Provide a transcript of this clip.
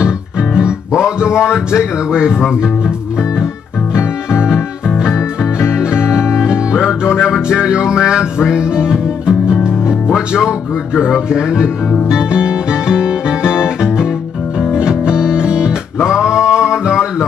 Boys don't want to take it away from you. Well, don't ever tell your man friend what your good girl can do. Lord, Lord, Lord.